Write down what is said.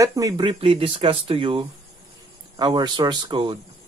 Let me briefly discuss to you our source code.